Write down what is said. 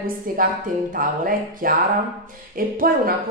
Queste carte in tavola, è chiara. E poi una